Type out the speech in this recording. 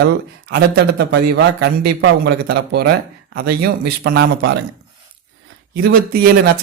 அடுத்தடுத்த பதிவாக கண்டிப்பாக உங்களுக்கு தரப்போகிறேன். அதையும் மிஸ் பண்ணாமல் பாருங்கள். 27.